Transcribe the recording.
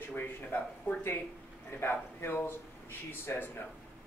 Situation about the court date and about the pills, and she says no.